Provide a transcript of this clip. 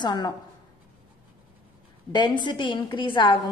சொன்னோம். Density increase ஆகும்.